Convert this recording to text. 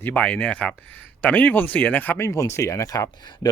ที่ใบเนี่ยครับแต่ไม่มีผลเสียนะครับ ไม่มีผลเสียนะครับเดี๋ยว